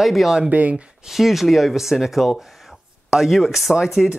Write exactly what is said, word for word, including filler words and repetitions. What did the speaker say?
Maybe I'm being hugely over cynical. Are you excited?